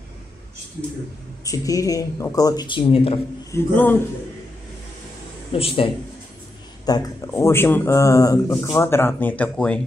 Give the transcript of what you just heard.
4, около 5 метров. Ну, считай. Так, в общем, квадратный такой.